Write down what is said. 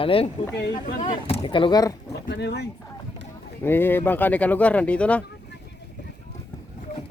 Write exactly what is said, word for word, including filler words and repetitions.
Alin? Okay, Ni Kalugar. Ni bangka ni Kalugar, nandito na.